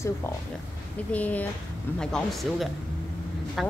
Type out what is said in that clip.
消防嘅，呢啲唔係講笑嘅。等。